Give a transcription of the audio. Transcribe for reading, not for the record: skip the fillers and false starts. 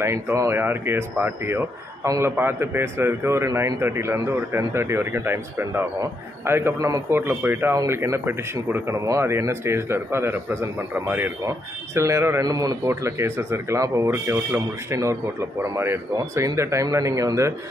கிளைண்ட்டோ யார் கேஸ் பார்ட்டியோ அவங்கள பார்த்து பேசுகிறதுக்கு ஒரு 9:30லேருந்து ஒரு 10:30 வரைக்கும் டைம் ஸ்பெண்ட் ஆகும். அதுக்கப்புறம் நம்ம கோர்ட்டில் போயிட்டு அவங்களுக்கு என்ன பெட்டிஷன் கொடுக்கணுமோ, அது என்ன ஸ்டேஜில் இருக்கோ அதை ரெப்ரசன்ட் பண்ணுற மாதிரி இருக்கும். சில நேரம் 2-3 கோர்ட்டில் கேசஸ் இருக்கலாம். அப்போ ஒரு கோர்ட்டில் முடிச்சுட்டு இன்னொரு கோர்ட்டில் போகிற மாதிரி இருக்கும். ஸோ இந்த டைமில் நீங்கள் வந்து